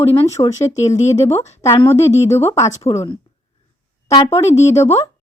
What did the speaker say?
পরিমাণ সর্ষের তেল দিয়ে দেব। তার মধ্যে দিয়ে দেবো 5 ফোড়ন। তারপরে দিয়ে দেবো।